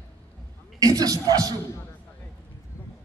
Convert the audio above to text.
It is possible.